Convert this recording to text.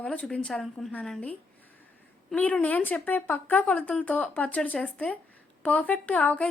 చూపించాలనుకుంటున్నానండి. మీరు నేను చెప్పే పక్కా కొలతలతో పచ్చడి చేస్తే పర్ఫెక్ట్ ఆవకాయ.